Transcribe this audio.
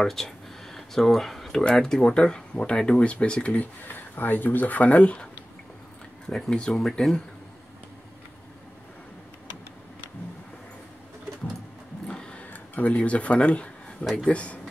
So to add the water, what I do is basically I use a funnel. Let me zoom it in. I will use a funnel like this.